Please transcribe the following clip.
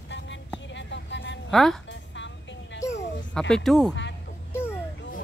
Hah? Apa itu?